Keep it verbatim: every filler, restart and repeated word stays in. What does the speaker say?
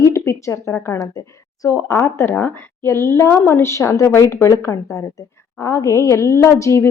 Picture ಥರ ಕಾಣುತ್ತೆ. So ಆ ಥರ ಎಲ್ಲ ಮನುಷ್ಯ ಅಂದರೆ ವೈಟ್ ಬೆಳಕು ಕಾಣ್ತಾ ಇರುತ್ತೆ. ಹಾಗೆ ಎಲ್ಲ ಜೀವಿ.